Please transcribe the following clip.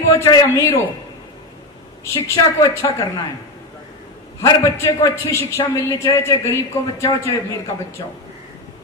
हो चाहे अमीर हो, शिक्षा को अच्छा करना है। हर बच्चे को अच्छी शिक्षा मिलनी चाहिए, चाहे गरीब को बच्चा हो चाहे अमीर का बच्चा हो।